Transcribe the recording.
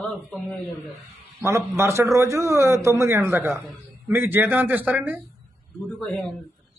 9 గంటల. మళ్ళీ మరుసటి రోజు 9 గంటల దాకా. మీకు జీతం ఎంత ఇస్తారండి? డ్యూటీ 1500.